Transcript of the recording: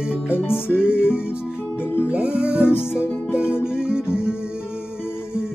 And saves the lives of the needy.